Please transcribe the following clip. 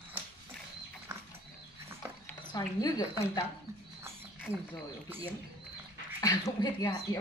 Xoay như kiểu trong trắng. Ui rồi cái yếm. À, không biết gà yếm.